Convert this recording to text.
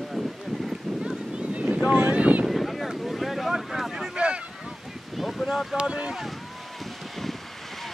Keep going. Open up, Dobby.